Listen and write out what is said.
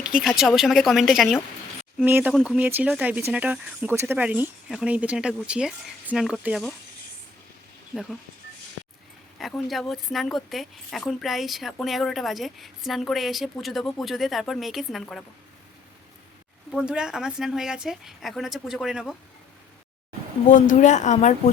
কী খাচ্ছ অবশ্যই আমাকে কমেন্টে জানিও। মেয়ে তখন ঘুমিয়েছিল, তাই বিছানাটা গোছাতে পারিনি। এখন এই বিছানাটা গুছিয়ে স্নান করতে যাব। দেখো, এখন যাব স্নান করতে। এখন প্রায় 10:45 বাজে। স্নান করে এসে পুজো দেবো, পুজো দিয়ে তারপর মেয়েকে স্নান করাবো। বন্ধুরা, আমার স্নান হয়ে গেছে, এখন হচ্ছে পুজো করে নেবো। বন্ধুরা, আমার পুজো।